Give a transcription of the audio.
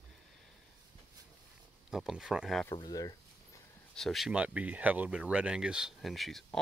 Up on the front half over there. So she might have a little bit of red Angus, and she's